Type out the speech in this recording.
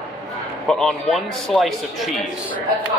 But on one slice of cheese.